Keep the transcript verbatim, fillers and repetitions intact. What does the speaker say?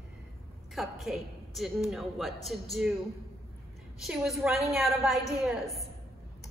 Cupcake didn't know what to do. She was running out of ideas.